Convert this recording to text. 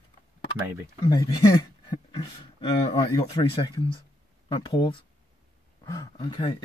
Maybe. Maybe. Right, you got 3 seconds. Right, pause. Okay.